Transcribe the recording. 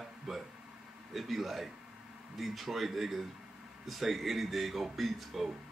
But it be like Detroit niggas say anything on beats, folk.